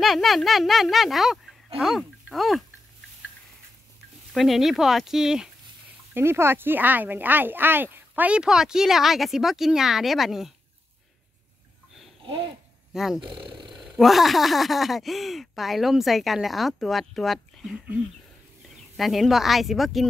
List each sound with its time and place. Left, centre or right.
0.0 s speech: centre
4.3 s speech: centre
6.1 s speech: right
8.4 s speech: centre
12.2 s a sound: right
12.9 s speech: centre
13.3 s speech: right
13.7 s speech: centre
18.9 s speech: centre